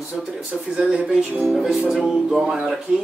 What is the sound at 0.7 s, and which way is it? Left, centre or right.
Speech, centre.